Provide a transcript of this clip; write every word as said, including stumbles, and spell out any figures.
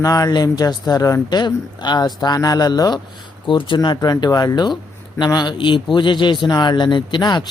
వాళ్ళు ఏం చేస్తారు అంటే ఆ స్థానాలలో కూర్చున్నటువంటి వాళ్ళు నమ ఈ పూజ చేసిన వాళ్ళ నెత్తిన.